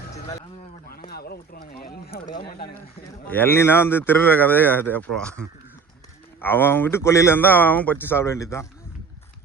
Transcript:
இளநீலாம் வந்து திருடுற கதையே அது. அப்புறம் அவன் வீட்டு கொல்லையில இருந்தால் அவன் அவன் பறிச்சு சாப்பிட வேண்டியதுதான்.